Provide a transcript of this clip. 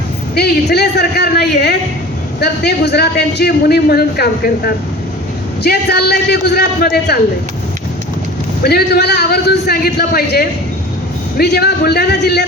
ते इथले सरकार नाही आहेत, तर ते गुजरात्यांची मुनीम म्हणून काम करतात. जे चाललंय ते गुजरातमध्ये चाललंय. म्हणजे मी तुम्हाला आवर्जून सांगितलं पाहिजे, मी जेव्हा बुलढाणा जिल्ह्यात